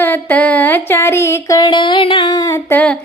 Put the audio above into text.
चारी कडनात.